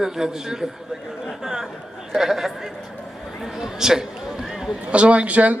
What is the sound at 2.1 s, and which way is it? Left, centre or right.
Speech, centre.